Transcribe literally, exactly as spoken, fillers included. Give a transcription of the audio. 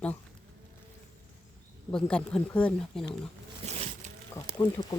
เนาะ เบิ่งกันเพลินๆเนาะพี่น้องเนาะ ขอบคุณทุก